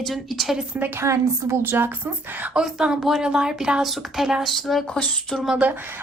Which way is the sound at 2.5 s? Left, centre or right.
Centre.